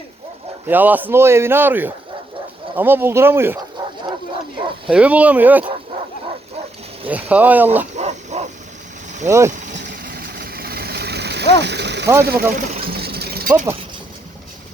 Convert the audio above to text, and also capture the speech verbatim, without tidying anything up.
Ya aslında o evini arıyor. Ama bulduramıyor. Evi bulamıyor, evet. Hay Allah. Ay. Hadi bakalım. Hoppa.